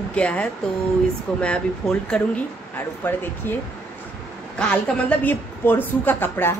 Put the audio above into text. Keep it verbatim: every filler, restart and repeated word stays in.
गया है तो इसको मैं अभी फोल्ड करूंगी। और ऊपर देखिए, काल का मतलब ये परसों का कपड़ा।